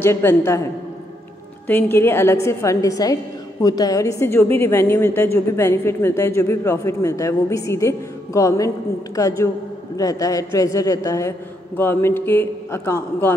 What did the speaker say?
Budget बनता है तो इनके लिए अलग से फंड डिसाइड होता है और इससे जो भी रिवेन्यू मिलता है, जो भी बेनिफिट मिलता है, जो भी प्रॉफिट मिलता है, वो भी सीधे गवर्नमेंट का जो रहता है, ट्रेजर रहता है, गवर्नमेंट के अकाउंट।